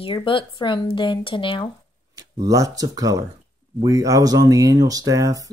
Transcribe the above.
Yearbook from then to now? Lots of color. I was on the annual staff.